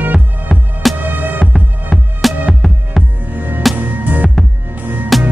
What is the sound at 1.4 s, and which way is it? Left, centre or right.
Music, centre.